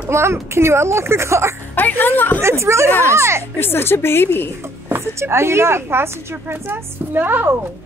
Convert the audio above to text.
Mom, can you unlock the car? I unlock. It's really hot. You're such a baby. Such a baby. Are you not a passenger princess? No.